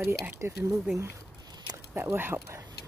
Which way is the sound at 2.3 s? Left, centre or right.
Right.